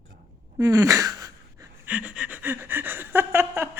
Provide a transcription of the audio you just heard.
อืม